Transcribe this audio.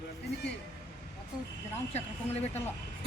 దీనికి మొత్తం దినాంశ ఎక్కడ పొంగలి పెట్టాల.